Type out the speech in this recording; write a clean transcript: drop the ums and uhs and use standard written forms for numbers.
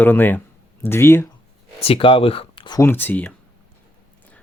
Сторони дві цікавих функції.